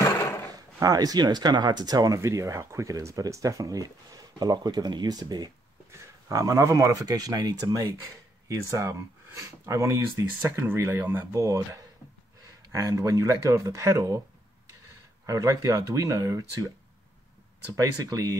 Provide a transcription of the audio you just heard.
It's, you know, it's kind of hard to tell on a video how quick it is, but it's definitely a lot quicker than it used to be. Another modification I need to make is I want to use the second relay on that board, and when you let go of the pedal, I would like the Arduino to basically